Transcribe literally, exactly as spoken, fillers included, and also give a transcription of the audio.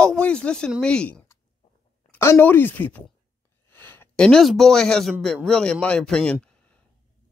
Always listen to me. I know these people. And this boy hasn't been really, in my opinion,